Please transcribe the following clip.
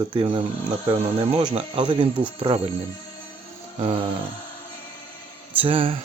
Позитивним, напевно, не можна, але він був правильним. Це